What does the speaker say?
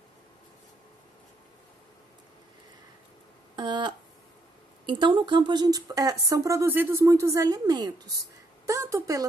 Então, no campo são produzidos muitos alimentos, tanto pela